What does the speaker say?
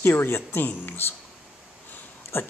Scarier things. A